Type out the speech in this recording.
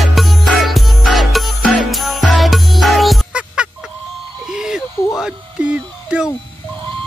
Wadidaw.